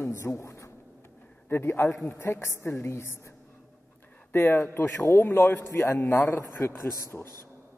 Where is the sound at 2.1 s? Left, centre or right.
Left.